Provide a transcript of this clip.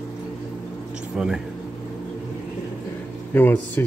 It's funny. He wants to see.